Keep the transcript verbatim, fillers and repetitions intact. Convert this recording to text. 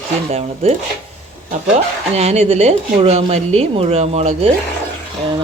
ഉണ്ടാവണത്. അപ്പോൾ ഞാനിതിൽ മുഴുവൻ മല്ലി, മുഴുവൻ മുളക്.